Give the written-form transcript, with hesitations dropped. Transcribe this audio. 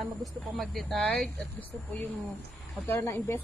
Gusto po mag-retired at gusto po yung magkaroon ng investment.